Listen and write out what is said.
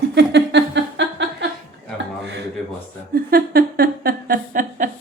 আর মা মেয়ে দুটোই ফর্সা।